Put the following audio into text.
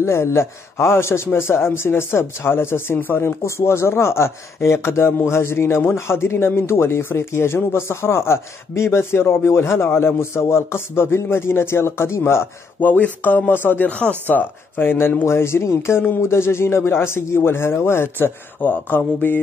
ملال عاشت مساء أمس السبت حالة استنفار قصوى جراء إقدام مهاجرين منحدرين من دول إفريقيا جنوب الصحراء ببث الرعب والهلع على مستوى القصبة بالمدينة القديمة. ووفق مصادر خاصة فإن المهاجرين كانوا مدججين بالعصي والهراوات وقاموا.